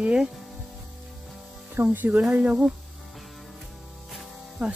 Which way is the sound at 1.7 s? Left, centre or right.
Right.